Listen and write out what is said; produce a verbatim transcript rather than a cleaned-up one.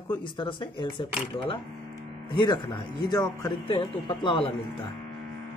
आपको इस तरह से L shape nut वाला ही रखना है। ये जब आप खरीदते हैं तो पतला वाला मिलता है।